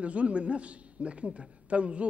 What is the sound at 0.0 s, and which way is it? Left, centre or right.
Speech, right.